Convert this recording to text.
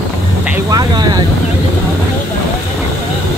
Chạy quá rồi.